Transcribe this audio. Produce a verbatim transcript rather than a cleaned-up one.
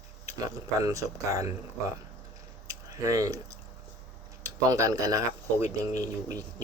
มาปันประสบการณ์ก็ ให้ ป้องกันกันนะครับ โควิดยังมีอยู่อีก